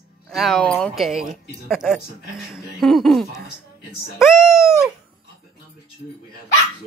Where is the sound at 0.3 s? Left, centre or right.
Centre.